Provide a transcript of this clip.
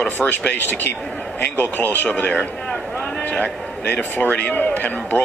Go to first base to keep Engel close over there. Zach, native Floridian, Pembroke.